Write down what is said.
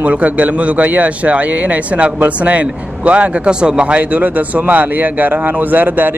Maamulka Galmudug ayaa shaaciyay inaysan aqbalsanayn go'aanka ka soo baxay dowladda Soomaaliya, gaar ahaan wasaaradda.